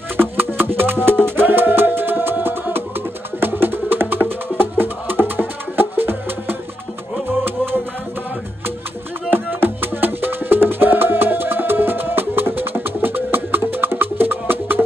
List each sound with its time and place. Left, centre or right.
0.4 s music: right
9.3 s music: right